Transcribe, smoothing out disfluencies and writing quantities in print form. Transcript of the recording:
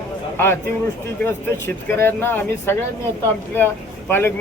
हा अतिवृष्टीग्रस्त शेतकऱ्यांना आम्ही सगळ्यांनी आता आपल्या पालक.